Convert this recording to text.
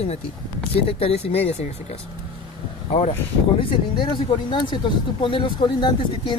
A ti. 7 hectáreas y medias en este caso. Ahora, cuando dice linderos y colindancia, entonces tú pones los colindantes que tiene.